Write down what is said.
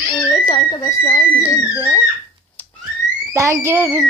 Evet arkadaşlar, girdi. Ben girebildim.